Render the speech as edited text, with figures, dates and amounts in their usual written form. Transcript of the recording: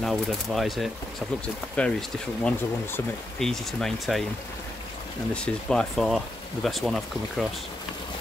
I would advise it. So I've looked at various different ones. I wanted something easy to maintain, and this is by far the best one I've come across.